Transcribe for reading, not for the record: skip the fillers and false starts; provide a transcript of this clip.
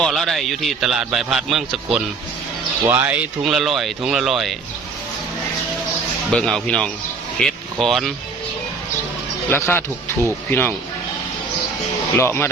เราได้อยู่ที่ตลาดบายพาสเมืองสกล หวายถุงละ100ถุงละ100เบิ่งเอาพี่น้องเฮ็ดขอน ราคาถูกๆพี่น้อง เลาะมา